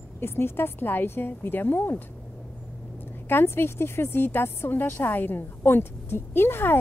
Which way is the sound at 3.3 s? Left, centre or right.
Left.